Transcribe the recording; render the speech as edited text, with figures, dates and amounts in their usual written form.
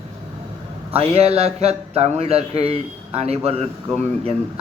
அயலகத் தமிழர்கள் அனைவருக்கும் என்.